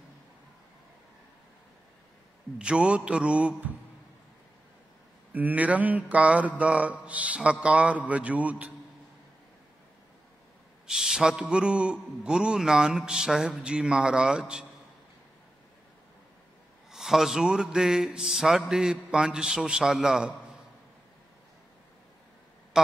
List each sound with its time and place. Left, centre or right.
2.6 s a man's voice: centre
5.3 s mantra: centre
6.6 s a man's voice: centre
10.9 s a man's voice: centre
16.9 s a man's voice: centre